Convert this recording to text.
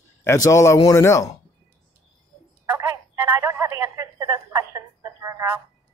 That's all I want to know. Okay, and I don't have the answers to those questions, Mr. Monroe.